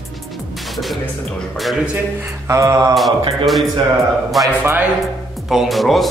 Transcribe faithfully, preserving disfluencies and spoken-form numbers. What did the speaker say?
Вот это место тоже покажите. А, как говорится, Wi-Fi, полный рост.